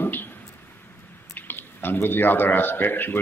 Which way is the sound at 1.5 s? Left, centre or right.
Left.